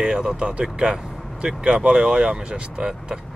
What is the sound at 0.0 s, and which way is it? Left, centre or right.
Speech, right.